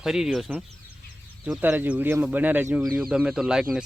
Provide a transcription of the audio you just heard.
ફરી રહ્યો છું. જોતા રહેજો, વિડીયોમાં બન્યા રહેજો. વિડીયો ગમે તો લાઈક ને.